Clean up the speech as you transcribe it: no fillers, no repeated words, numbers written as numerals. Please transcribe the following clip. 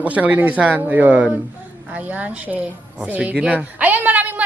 Ko siyang linisan. Ayun. Ayan, she. Oh, sige na. Ayan, maraming.